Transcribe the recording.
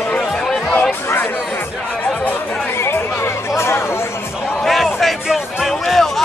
Can't take it, free will.